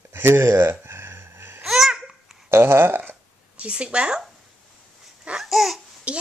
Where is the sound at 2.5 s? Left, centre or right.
Right.